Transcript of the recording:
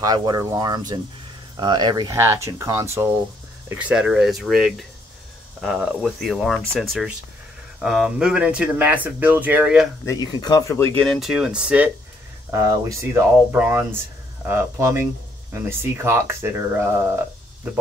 High water alarms, and every hatch and console, etc. is rigged with the alarm sensors. Moving into the massive bilge area that you can comfortably get into and sit. We see the all bronze plumbing and the seacocks that are the